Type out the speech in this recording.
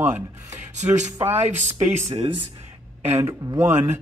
1. So there's 5 spaces and 1